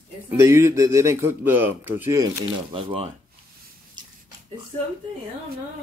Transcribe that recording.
They didn't cook the tortilla enough. That's why. It's something, I don't know.